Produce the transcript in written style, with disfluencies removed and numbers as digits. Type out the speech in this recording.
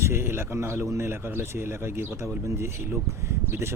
সে এলাকার না হলে অন্য এলাকার হলে সেই এলাকায় গিয়ে কথা বলবেন যে এই লোক বিদেশে।